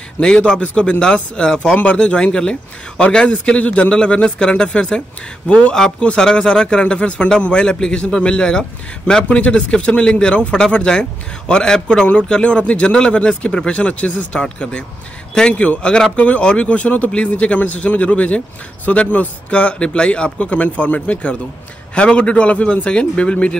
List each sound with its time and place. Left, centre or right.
0.2 s a man's voice: left
3.5 s a man's voice: left; by 12.1 s centre
12.1 s a man's voice: left